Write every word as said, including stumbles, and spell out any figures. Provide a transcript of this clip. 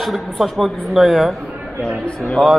Başladık bu saçmalık yüzünden ya. Ya sinirlendim.